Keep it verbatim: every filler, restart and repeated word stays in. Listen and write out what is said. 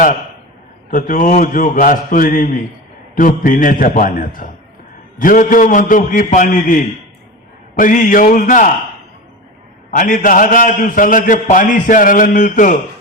तर तो जो गाजतोय नेहमी तो पिण्याच्या पाण्याचा, जो तो म्हणतो की पाणी देईल, पण ही योजना आणि दहा दहा दिवसाला जे पाणी शहराला मिळतं.